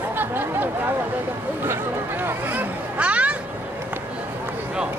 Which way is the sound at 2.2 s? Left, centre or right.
Right.